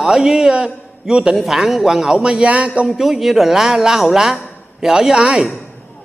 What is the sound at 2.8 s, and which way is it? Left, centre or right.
A man's voice, centre.